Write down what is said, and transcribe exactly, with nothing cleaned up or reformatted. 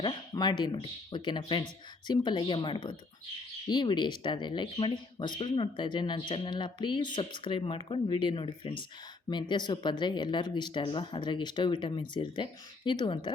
ಮಾಡಿ ನೋಡಿ, ಓಕೆನಾ ಫ್ರೆಂಡ್ಸ್? ಸಿಂಪಲಾಗೆ ಮಾಡ್ಬೋದು. ಈ ವಿಡಿಯೋ ಇಷ್ಟ ಆದರೆ ಲೈಕ್ ಮಾಡಿ. ಹೊಸಬರು ನೋಡ್ತಾ ಇದ್ದರೆ ನನ್ನ ಚಾನಲ್ನ ಪ್ಲೀಸ್ ಸಬ್ಸ್ಕ್ರೈಬ್ ಮಾಡ್ಕೊಂಡು ವಿಡಿಯೋ ನೋಡಿ ಫ್ರೆಂಡ್ಸ್. ಮೆಂತ್ಯ ಸೊಪ್ಪು ಅಂದರೆ ಎಲ್ಲರಿಗೂ ಇಷ್ಟ ಅಲ್ವಾ? ಅದ್ರಾಗ ಎಷ್ಟೋ ವಿಟಮಿನ್ಸ್ ಇರುತ್ತೆ. ಇದು ಒಂಥರ.